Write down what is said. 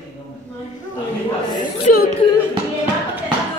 So good.